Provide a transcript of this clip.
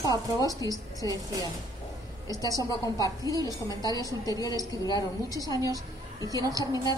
Proboscis, se decían. Este asombro compartido y los comentarios ulteriores que duraron muchos años hicieron germinar.